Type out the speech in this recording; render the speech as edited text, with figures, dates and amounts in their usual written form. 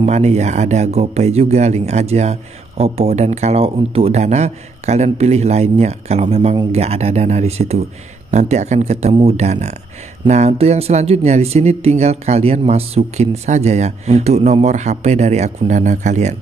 Money ya, ada GoPay juga, LinkAja, Oppo. Dan kalau untuk Dana kalian pilih lainnya kalau memang nggak ada Dana di situ. Nanti akan ketemu Dana. Nah, untuk yang selanjutnya di sini tinggal kalian masukin saja ya untuk nomor HP dari akun Dana kalian.